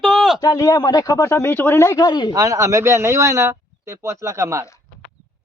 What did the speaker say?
ચાલ લે, મને ખબર છે મેં ચોરી નહીં કરી. અને અમે બે નહીં હોય ને તે 5 લાખ અમારા.